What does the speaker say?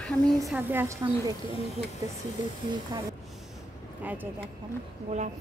আমি ছাদে আসলাম, দেখলাম ঘুরতেছি, দেখি কারণ এই যে দেখেন গোলাপ।